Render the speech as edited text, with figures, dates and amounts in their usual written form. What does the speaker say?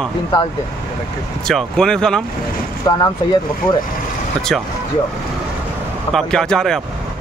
3 साल से। अच्छा, कौन है इसका नाम? उसका नाम सैयद गफूर है। अच्छा जी। तो आप क्या चाह रहे हैं आप?